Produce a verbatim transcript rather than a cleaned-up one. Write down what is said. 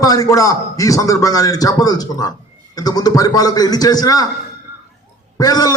అని కూడా ఈ సందర్భంగా నేను చెప్పదలుచుకున్నాను. ఇంతకుముందు పరిపాలకులు ఎన్ని చేసినా పేదల.